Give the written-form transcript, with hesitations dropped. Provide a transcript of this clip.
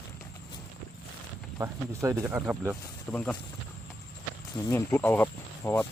ไปมันสิใส่ได้จากอันครับเดี๋ยวจะเบิ่งกัน เนียนๆจุดเอาครับเพราะว่า